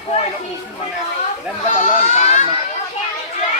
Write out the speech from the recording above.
ค่อยแล้วอูขึ้นมาไงแล้วมันก็จะล่อนตามมา